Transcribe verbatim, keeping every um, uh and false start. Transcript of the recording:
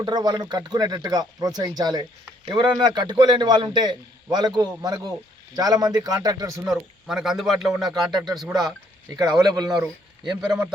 ఉంటారో వాళ్ళను కట్టుకునేటట్టుగా ప్రోత్సహించాలి. ఎవరైనా కట్టుకోలేని వాళ్ళు ఉంటే వాళ్ళకు మనకు చాలామంది కాంట్రాక్టర్స్ ఉన్నారు. మనకు అందుబాటులో ఉన్న కాంట్రాక్టర్స్ కూడా ఇక్కడ అవైలబుల్ ఉన్నారు. ఏం పేరమ్మ?